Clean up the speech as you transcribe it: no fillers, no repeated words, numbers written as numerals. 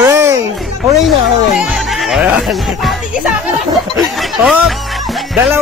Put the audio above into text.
Hooray! Hooray na, hooray. Ayan. Hop! Dalawa.